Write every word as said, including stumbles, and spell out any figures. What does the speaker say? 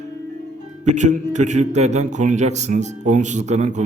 Bütün kötülüklerden korunacaksınız, olumsuzluklardan korunacaksınız.